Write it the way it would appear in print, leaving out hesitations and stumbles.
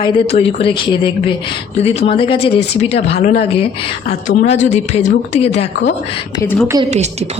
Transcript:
বাড়িতে তৈরি করে খেয়ে দেখবে। যদি তোমাদের কাছে রেসিপিটা ভালো লাগে আর তোমরা যদি ফেসবুক থেকে দেখো, ফেসবুকের পেজটি।